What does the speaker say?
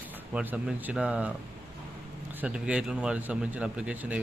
వాటికి సంబంధించిన సర్టిఫికేట్లను, వాటికి సంబంధించిన అప్లికేషన్.